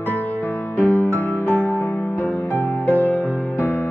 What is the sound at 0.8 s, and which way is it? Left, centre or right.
Music, left.